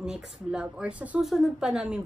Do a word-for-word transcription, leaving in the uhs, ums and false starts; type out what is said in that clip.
Next vlog or sa susunod pa namin.